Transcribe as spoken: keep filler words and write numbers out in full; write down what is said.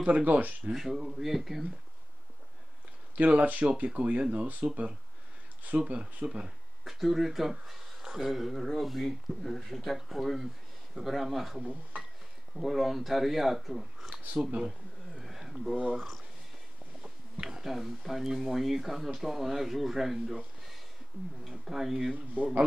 Super gość, nie? Człowiekiem. Tyle lat się opiekuje, no super. Super, super. Który to e, robi, że tak powiem, w ramach wolontariatu. Super. Bo, bo tam pani Monika, no to ona z urzędu. Pani Bogusia.